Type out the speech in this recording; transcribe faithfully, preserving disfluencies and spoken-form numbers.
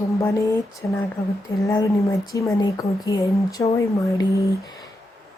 ತುಂಬಾ ಚೆನ್ನಾಗಾಗುತ್ತೆ. ಎಲ್ಲರೂ ನಿಮ್ಮ ಅಜ್ಜಿ ಮನೆಗೆ ಹೋಗಿ ಎಂಜಾಯ್ ಮಾಡಿ.